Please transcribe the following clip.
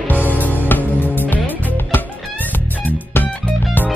(no speech)